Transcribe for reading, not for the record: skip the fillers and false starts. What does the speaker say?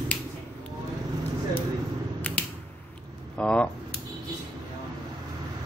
Đó.